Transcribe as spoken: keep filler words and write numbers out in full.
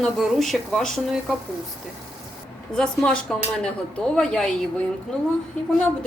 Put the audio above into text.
Наберу ще квашеної капусти. Засмажка у мене готова, я її вимкнула, і вона буде.